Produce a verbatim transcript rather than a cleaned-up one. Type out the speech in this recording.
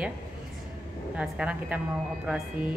Ya. Nah, sekarang kita mau operasi.